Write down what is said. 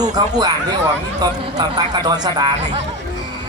ลูกเขาผู้อ่านไม่ออกนี่ตอนตากระดอนสดานี่